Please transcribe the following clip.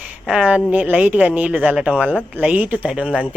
లైట్గా నీళ్లు చల్లటం వల్ల లైట్ తడి ఉంది అంతే.